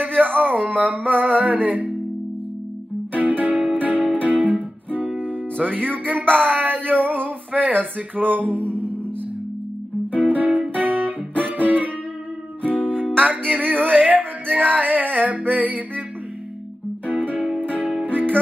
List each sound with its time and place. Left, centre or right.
0.0 s a sound: right
0.7 s music: right
3.1 s music: right
10.1 s music: right
13.7 s a sound: left
14.0 s music: right
17.1 s music: right